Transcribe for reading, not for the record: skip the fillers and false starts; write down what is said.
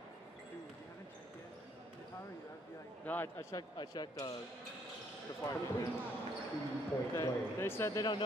Dude, you haven't checked yet? If I were you, I'd be like. No, I checked before I came here. They said they don't know.